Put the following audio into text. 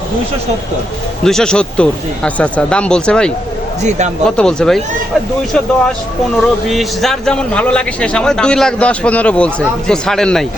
270। 270। আচ্ছা আচ্ছা, দাম বলছে ভাই? জি, দাম কত বলছে ভাই? 210, 15, 20, যার যেমন ভালো লাগে সে সেমন। 2 লাখ 10-15 বলছে, তো ছাড়েন নাই।